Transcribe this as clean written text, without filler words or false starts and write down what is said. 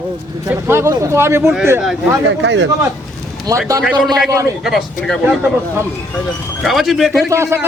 मागवतो तो, आम्ही बोलतोय. काय झालं? काय बोलू, काय मतदान करून आलो आम्ही. बोलू का बस, कोणी काय बोलू नका. गावाची बेकारी. तू तर असं.